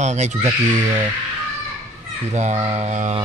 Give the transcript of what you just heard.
Ngày chủ nhật thì là.